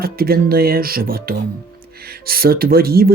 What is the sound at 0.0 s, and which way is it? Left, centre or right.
Speech, right.